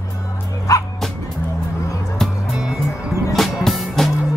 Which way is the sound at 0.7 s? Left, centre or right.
Left.